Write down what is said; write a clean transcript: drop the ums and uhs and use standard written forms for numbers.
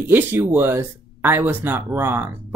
The issue was I was not wrong.